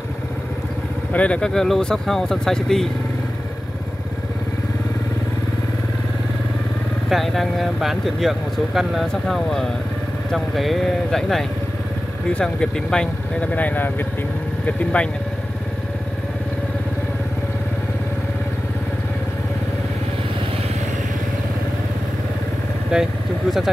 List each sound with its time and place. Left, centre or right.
1.1 s speech: centre
7.1 s speech: centre
22.9 s speech: centre